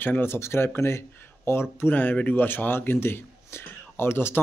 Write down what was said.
چینل سبسکرائب کنے اور پورا ویڈیو شا گندے۔ اور دوستاں۔